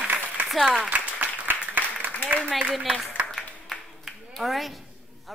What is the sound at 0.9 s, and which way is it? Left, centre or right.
Applause, right.